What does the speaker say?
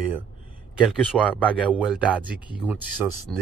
Kèlkeswa bagay ou wè l ta di ki gon ti sans.